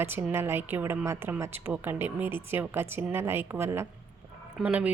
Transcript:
చిన్న లైక్ ఇవ్వడం మాత్రం మర్చిపోకండి. మీరు ఇచ్చే ఒక చిన్న లైక్ వల్ల మన.